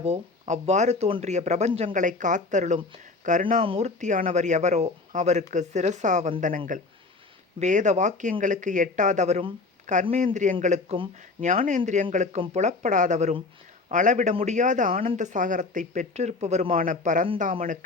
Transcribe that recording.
அவ்வாறு தோன்றிய பிரபஞ்சங்களை காத்தருளும் கருணாமூர்த்தியானவர் எவரோ அவருக்கு சிரசா வந்தனங்கள். வேத வாக்கியங்களுக்கு எட்டாதவரும் கர்மேந்திரியங்களுக்கும் ஞானேந்திரியங்களுக்கும் புலப்படாதவரும் அளவிட முடியாத ஆனந்த சாகரத்தை பெற்றிருப்பவருமான பரந்தாமனுக்கு.